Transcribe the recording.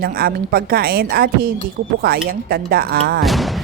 Ng aming pagkain at hindi ko po kayang tandaan.